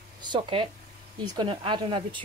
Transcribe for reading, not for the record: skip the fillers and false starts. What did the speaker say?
socket, he's going to add another 2